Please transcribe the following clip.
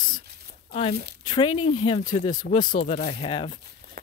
I'm training him to this whistle that I have.